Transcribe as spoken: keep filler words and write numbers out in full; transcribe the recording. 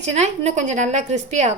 இன்னும் கொஞ்சம் நல்லா கிறிஸ்பி ஆகும்.